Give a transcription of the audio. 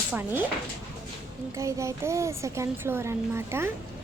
అని. ఇంకా ఇదైతే సెకండ్ ఫ్లోర్ అన్నమాట.